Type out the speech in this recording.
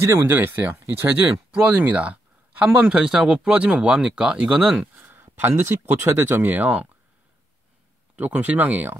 재질의 문제가 있어요. 이 재질 부러집니다. 한번 변신하고 부러지면 뭐합니까? 이거는 반드시 고쳐야 될 점이에요. 조금 실망이에요.